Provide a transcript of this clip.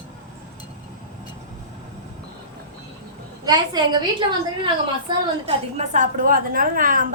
Guys, எங்கள் வீட்டில் வந்துட்டு நாங்கள் மசாலா வந்துட்டு அதிகமாக சாப்பிடுவோம். அதனால நான்.